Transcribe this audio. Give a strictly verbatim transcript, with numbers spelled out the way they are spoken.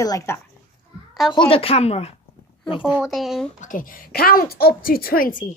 Like that. Okay. Hold the camera. I'm holding. Okay. Count up to twenty.